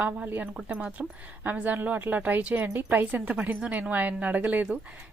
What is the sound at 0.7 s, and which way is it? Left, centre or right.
Speech, centre.